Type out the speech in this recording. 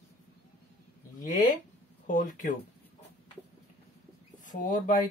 A whole cube. 4 by